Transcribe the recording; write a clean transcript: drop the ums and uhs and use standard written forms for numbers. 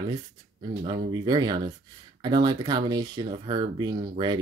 Honest, and I'm gonna be very honest, I don't like the combination of her being red.